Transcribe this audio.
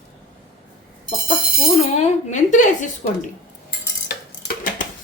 ఒక్క స్పూను మెంతులు వేసేసుకోండి.